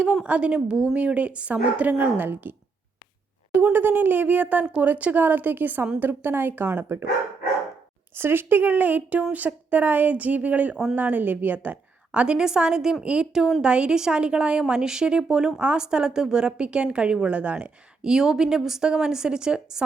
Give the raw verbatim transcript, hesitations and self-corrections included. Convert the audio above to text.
ദൈവം അതിന് ഭൂമിയുടെ സമുദ്രങ്ങൾ നൽകി. അതുകൊണ്ട് തന്നെ ലേവിയാത്താൻ കുറച്ചു കാലത്തേക്ക് സംതൃപ്തനായി കാണപ്പെട്ടു. സൃഷ്ടികളിലെ ഏറ്റവും ശക്തരായ ജീവികളിൽ ഒന്നാണ് ലെവിയാത്താൻ. അതിന്റെ സാന്നിധ്യം ഏറ്റവും ധൈര്യശാലികളായ മനുഷ്യരെ പോലും ആ സ്ഥലത്ത് വിറപ്പിക്കാൻ കഴിവുള്ളതാണ്. ഇയ്യോബിന്റെ പുസ്തകമനുസരിച്ച്.